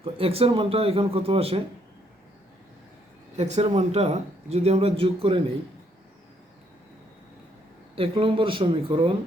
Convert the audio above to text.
তো এক্সের মানটা এখন কত আসে? এক্সের মানটা যদি আমরা যোগ করে নেই, 1 নম্বর সমীকরণ।